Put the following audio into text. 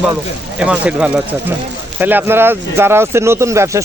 ভালো। সেট ভালো। আচ্ছা আচ্ছা, তাহলে আপনারা যারা হচ্ছে নতুন ব্যবসা।